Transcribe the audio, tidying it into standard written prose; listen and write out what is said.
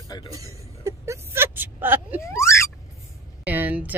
I don't even know. Such fun. And